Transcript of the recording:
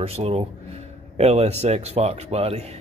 First little LSX Fox body.